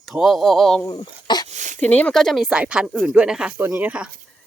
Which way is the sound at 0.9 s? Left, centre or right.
Left.